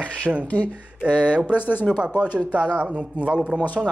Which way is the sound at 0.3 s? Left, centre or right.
Right.